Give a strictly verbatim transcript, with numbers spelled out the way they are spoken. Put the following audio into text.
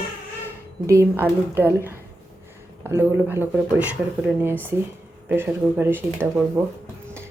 ডিম আলুর ডাল। আলুগুলো ভালো করে পরিষ্কার করে নিয়েছি, প্রেশার কুকারে সিদ্ধ করব।